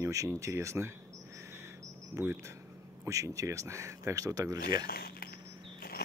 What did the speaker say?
Очень интересно. Будет очень интересно. Так что вот так, друзья.